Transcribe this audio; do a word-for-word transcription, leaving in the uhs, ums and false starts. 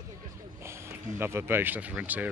Oh, another beige leather interior.